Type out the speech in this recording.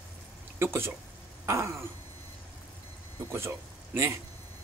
よっこいしょ。ああ。よっこいしょ。ね。